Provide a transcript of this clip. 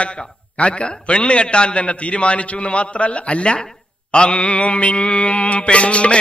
കാക്ക പെണ്ണ് കെട്ടാൻ തന്നെ തീരുമാനിച്ചു എന്ന് മാത്രല്ല, അല്ല, അങ്ങും ഇങ്ങും പെണ്ണ്.